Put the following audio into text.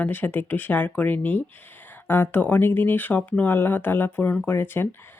আপনাদের সাথে একটু শেয়ার করে নিই। তো অনেক দিনের স্বপ্ন আল্লাহ তাআলা পূরণ করেছেন।